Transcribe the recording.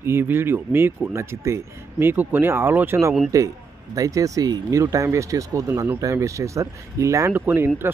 ఈ వీడియో మీకు నచ్చితే, మీకు కొనే ఆలోచన ఉంటే దయచేసి మీరు టైం వేస్ట్ చేసుకోవద్దు, నన్ను టైం వేస్ట్ చేస్తారు. ఈ ల్యాండ్ కొని ఇంట్రెస్ట్.